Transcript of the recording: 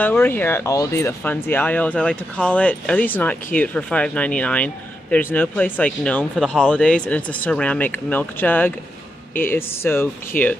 We're here at Aldi, the Funzie aisle, as I like to call it. Are these not cute for $5.99? There's no place like Nome for the holidays, and it's a ceramic milk jug. It is so cute.